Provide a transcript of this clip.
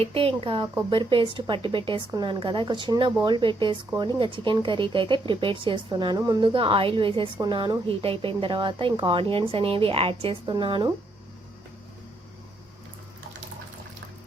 అయితే ఇంకా కొబ్బరి పేస్ట్ పట్టి పెట్టేసుకున్నాను కదా, ఒక చిన్న బౌల్ పెట్టేసుకొని ఇంకా చికెన్ కర్రీకి అయితే ప్రిపేర్ చేస్తున్నాను. ముందుగా ఆయిల్ వేసేసుకున్నాను. హీట్ అయిపోయిన తర్వాత ఇంకా ఆనియన్స్ అనేవి యాడ్ చేస్తున్నాను.